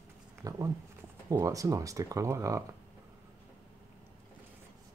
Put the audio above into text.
That one. Oh, that's a nice sticker. I like that.